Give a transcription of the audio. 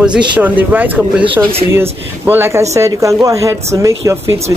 Composition, the right composition to use. But like I said, you can go ahead to make your feet with.